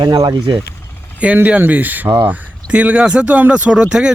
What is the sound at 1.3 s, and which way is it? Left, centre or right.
Speech, right.